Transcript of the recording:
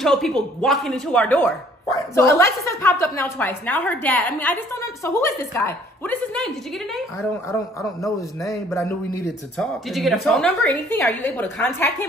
People walking into our door. Right. So Alexis has popped up now twice. Now her dad. I mean, I just don't know. So who is this guy? What is his name? Did you get a name? I don't know his name, but I knew we needed to talk. Did you get a phone number? Anything? Are you able to contact him?